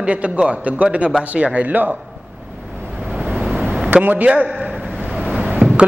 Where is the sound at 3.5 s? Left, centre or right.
Centre.